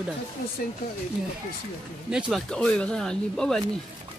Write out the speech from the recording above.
Neti oyo baza na libre oyo bani.